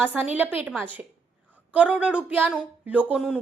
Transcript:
ચોમાસાની લપેટમાં છે. કરોડો રૂપિયાનું લોકોનું.